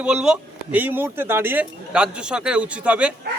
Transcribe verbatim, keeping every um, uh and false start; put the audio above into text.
বলবো, এই মুহূর্তে দাঁড়িয়ে রাজ্য সরকারের উচিত হবে।